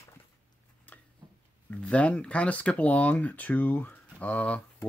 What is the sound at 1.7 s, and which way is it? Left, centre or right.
Speech, left.